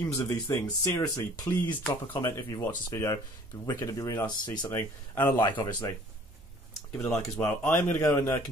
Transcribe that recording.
Of these things. Seriously, please drop a comment if you've watched this video. It'd be wicked, it'd be really nice to see something. And a like, obviously. Give it a like as well. I'm going to go and